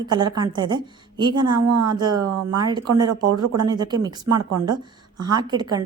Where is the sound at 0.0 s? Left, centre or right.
Centre.